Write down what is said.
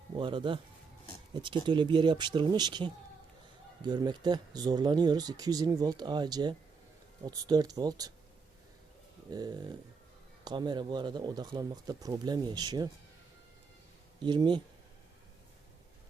Bu arada etiket öyle bir yere yapıştırılmış ki görmekte zorlanıyoruz. 220 volt AC 34 volt. Kamera bu arada odaklanmakta problem yaşıyor. 20.